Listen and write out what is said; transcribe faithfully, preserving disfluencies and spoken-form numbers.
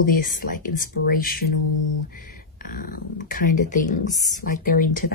This like inspirational um, kind of things, like they're into that.